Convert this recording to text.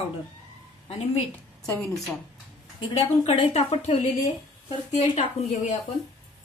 Powder आणि मीठ चवीनुसार. इकडे आपण कढई तापत ठेवलेली आहे, तर तेल टाकून घेऊया आपण.